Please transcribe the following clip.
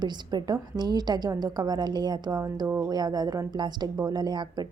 ಬಿಡಿಸ್ಬಿಟ್ಟು ನೀಟಾಗಿ ಒಂದು ಕವರಲ್ಲಿ ಅಥವಾ ಒಂದು ಯಾವುದಾದ್ರೂ ಒಂದು ಪ್ಲಾಸ್ಟಿಕ್ ಬೌಲಲ್ಲಿ ಹಾಕ್ಬಿಟ್ಟು.